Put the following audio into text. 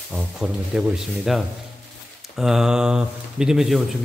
걸음을 떼고 있습니다. 믿음의 지원.